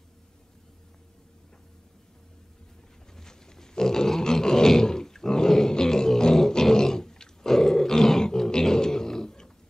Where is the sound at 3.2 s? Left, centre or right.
Centre.